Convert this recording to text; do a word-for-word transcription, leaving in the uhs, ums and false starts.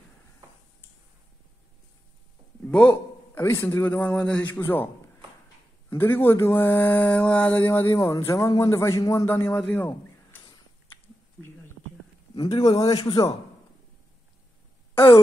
Boh, hai visto, non ti ricordo mai quando si sposò? Non ti ricordo la data di matrimonio, non sai manco quando fai cinquanta anni di matrimonio. Non ti ricordo quando si sposò? Oh!